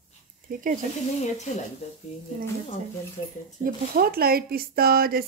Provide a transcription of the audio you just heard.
ठीक है जी। अच्छा नहीं, अच्छा लगता है। नहीं, अच्छा। ये बहुत लाइट पिस्ता जैसे।